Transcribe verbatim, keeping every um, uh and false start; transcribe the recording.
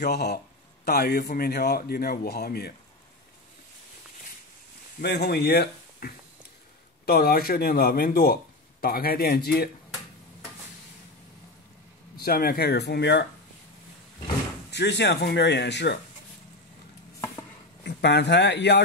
调好，大于封边条零点五毫米。温控仪到达设定的温度，打开电机，下面开始封边，直线封边演示，板材压。